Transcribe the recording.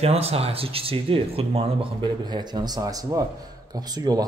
Həyətyanı sahəsi kiçikdir. Xudmanı baxın, belə bir həyətyanı sahəsi var. Qapısı yola.